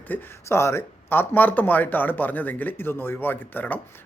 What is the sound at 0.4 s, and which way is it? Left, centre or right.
Speech, left.